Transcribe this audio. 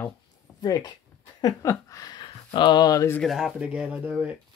Frick. Oh, this is going to happen again, I know it.